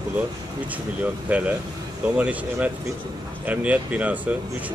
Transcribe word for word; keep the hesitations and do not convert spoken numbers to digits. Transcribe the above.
Okulu üç milyon T L, Domaniç Emniyet Binası üç.